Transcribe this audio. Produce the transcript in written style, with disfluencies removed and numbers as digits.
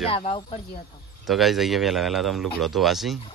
ધાબા ઉપર ગયો હતો. તો ગાઈઝ, અહીંયા વહેલા વહેલા તમે લુગડો તો વાસી.